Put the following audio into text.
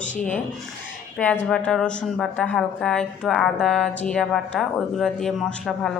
কষিয়ে পেঁয়াজ বাটা, রসুন বাটা, হালকা একটু আদা জিরা বাটা, ওইগুলো দিয়ে মশলা ভালো।